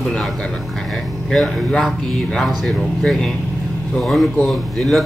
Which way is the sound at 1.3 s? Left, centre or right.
Centre.